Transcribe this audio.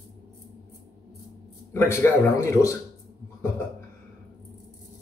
He likes to get around, he does.